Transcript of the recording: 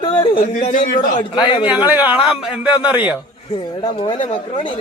ഞങ്ങള് കാണാൻ എന്താന്നറിയോ? എടാ മോനെ, മക്രോണി.